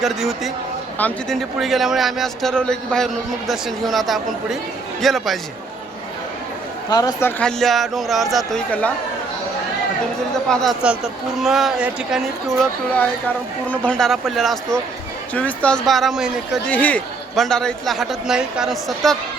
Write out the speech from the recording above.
गर्दी होती. आमची दिंडी पुढे गेल्यामुळे आम्ही आज ठरवलं की बाहेरून मुखदर्शन घेऊन आता आपण पुढे गेलं पाहिजे. हा रस्ता खाल्ल्या डोंगरावर जातो इकडला. तुम्ही जर इथं पाहत असाल तर पूर्ण या ठिकाणी पिवळं पिवळं आहे, कारण पूर्ण भंडारा पडलेला असतो. 24 तास 12 महिने कधीही भंडारा इथला हटत नाही, कारण सतत.